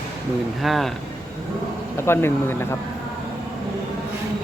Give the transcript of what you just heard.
15,000แล้วก็10,000นะครับ